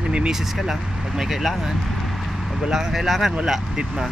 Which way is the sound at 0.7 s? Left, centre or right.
Centre.